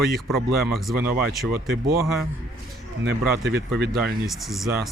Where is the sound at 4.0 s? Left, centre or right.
Centre.